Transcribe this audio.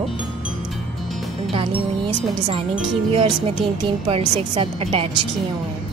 डाली हुई है, इसमें डिज़ाइनिंग की हुई है और इसमें तीन तीन पर्ल्स एक साथ अटैच किए हुए हैं।